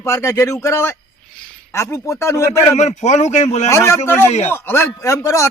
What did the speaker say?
પારકા ઘેર એવું કરાવાય? આપણું પોતાનું હોય બરાબર. મને ફોન હું કઈ બોલાય? હવે એમ કરો, હવે એમ કરો.